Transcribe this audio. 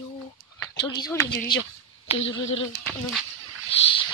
저기 소리 들리죠? 두두두두.